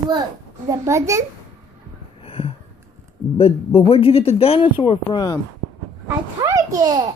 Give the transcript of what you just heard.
Look, the button. But where'd you get the dinosaur from? At Target.